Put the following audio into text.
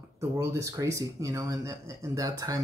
The world is crazy, you know, and in that time.